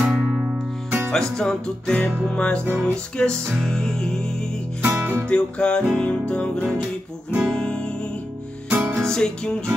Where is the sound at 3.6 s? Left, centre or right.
Centre.